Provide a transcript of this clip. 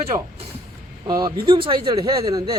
그죠? 미디움 사이즈를 해야 되는데.